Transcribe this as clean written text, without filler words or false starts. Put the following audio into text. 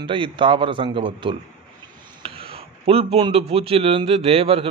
இத்தாவர சங்கமத்துள். புல் பூண்டு பூச்சிலிருந்து தேவர்கள்.